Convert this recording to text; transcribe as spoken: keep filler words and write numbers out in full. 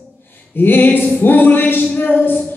Is foolishness.